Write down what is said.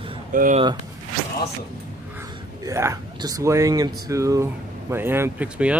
Awesome. Yeah, just waiting until my aunt picks me up.